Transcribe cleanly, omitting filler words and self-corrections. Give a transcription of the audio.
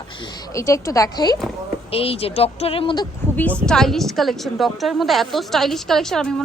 এটা একটু দেখাই। এই যে ডক্টরের মধ্যে খুবই স্টাইলিশ কালেকশন, ডক্টরের মধ্যে এত স্টাইলিশ কালেকশন আমি।